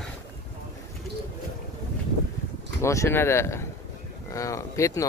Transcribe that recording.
Mashinada пятно.